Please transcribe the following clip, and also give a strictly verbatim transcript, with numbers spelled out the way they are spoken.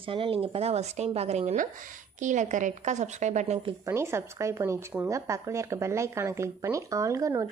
Channel நீங்கள் இப்போ தான் ஃபஸ்ட் டைம் பார்க்குறீங்கன்னா கீழே இருக்க red colour subscribe பட்டனை கிளிக் பண்ணி சப்ஸ்கிரைப் பண்ணி வச்சுக்கோங்க. பக்கத்தில் இருக்க பெல் ஐக்கானை கிளிக் பண்ணி ஆல்க நோட்.